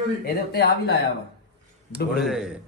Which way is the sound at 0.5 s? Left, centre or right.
Left.